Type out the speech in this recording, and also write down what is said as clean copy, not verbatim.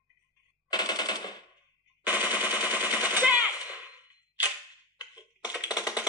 Dead!